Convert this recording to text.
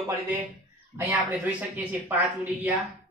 પાડી દે. અહીંયા આપણે જોઈ શકીએ છીએ 5 ઉડી ગયા.